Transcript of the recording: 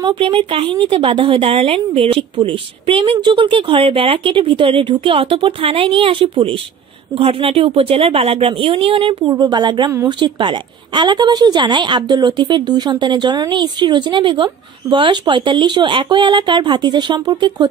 প্রেমের কাহিনীতে বাধা হয়ে দাঁড়ালেন বেরসিক পুলিশ। প্রেমিক যুগলকে ঘরের বেড়া কেটে ভিতরে ঢুকে অতঃপর থানায় নিয়ে আসে পুলিশ। ঘটনাটি উপজেলার বালাগ্রাম ইউনিয়নের পূর্ব বালাগ্রাম মসজিদ পাড়ায়। এলাকাবাসী জানায়, আব্দুল লতিফের দুই সন্তানের জননী স্ত্রী রোজিনা বেগম, বয়স ৪৫ ও একই এলাকার ভাতিজা সম্পর্কে।